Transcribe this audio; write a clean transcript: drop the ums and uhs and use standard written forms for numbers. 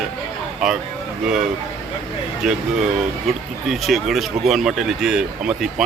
આ જે ગણપતિ છે ગણેશ ભગવાન માટેની, જે આમાંથી.